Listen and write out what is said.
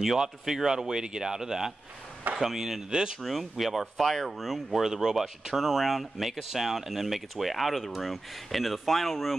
You'll have to figure out a way to get out of that. Coming into this room, we have our fire room where the robot should turn around, make a sound, and then make its way out of the room. Into the final room.